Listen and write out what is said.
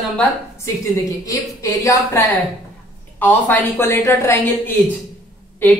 Number 16 देखिए, if area of an equilateral triangle is.